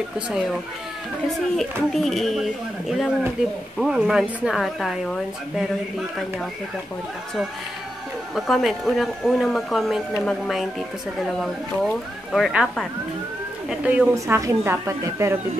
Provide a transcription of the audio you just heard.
Ko sa'yo. Kasi, hindi eh. Ilang months na ata yon, pero hindi pa niya ako kinakontak. So, mag-comment. Unang mag-comment na mag-mine dito sa dalawang to. Or apat. Ito yung sa akin dapat eh. Pero